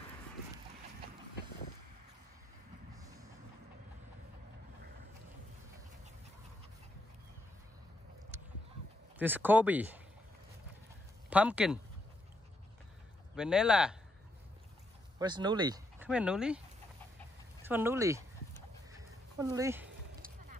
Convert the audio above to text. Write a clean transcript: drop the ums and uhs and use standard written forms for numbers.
This Kobe, pumpkin, vanilla. Where's Nuli? Come here, Nuli. This one, Nuli. Come on, Nuli.